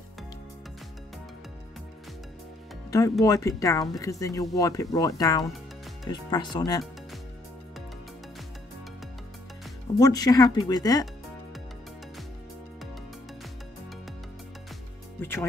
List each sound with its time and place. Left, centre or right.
2.9 s speech: centre
9.9 s speech: centre